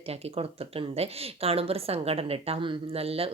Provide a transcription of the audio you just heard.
സെറ്റാക്കി കൊടുത്തിട്ടുണ്ട്. കാണുമ്പോൾ ഒരു സങ്കടം ഉണ്ട് കേട്ടോ. നല്ല.